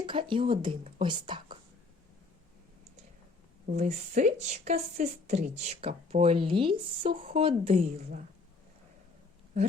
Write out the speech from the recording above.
І один. Ось так. Лисичка-сестричка по лісу ходила.